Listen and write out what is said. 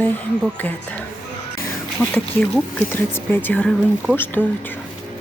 Букет. Отакі губки 35 гривень коштують.